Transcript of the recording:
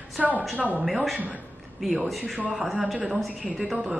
虽然我知道我没有什么理由去说好像这个东西可以对痘痘。